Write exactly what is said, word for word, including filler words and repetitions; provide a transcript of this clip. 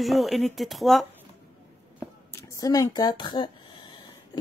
Toujours unité trois, semaine quatre.